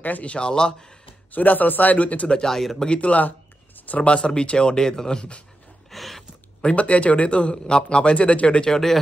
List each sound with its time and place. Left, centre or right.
0.0 s a man's voice: left
0.3 s a man's voice: left
1.3 s a man's voice: left
2.2 s a man's voice: left
2.5 s speech: centre
2.9 s a sound: left
4.0 s a man's voice: left
5.9 s a sound: centre
6.6 s a man's voice: left
8.6 s speech: centre